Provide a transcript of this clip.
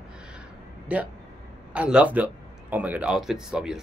I love the, oh my God, the outfit is so beautiful.